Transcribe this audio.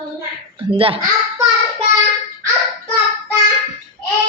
जा.